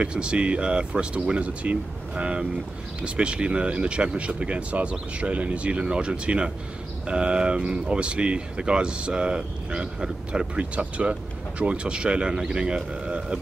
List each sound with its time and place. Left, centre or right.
0.0 s speech: right